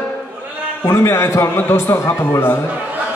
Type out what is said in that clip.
Uni men aytolmayman, Doston xafa bo'ladi.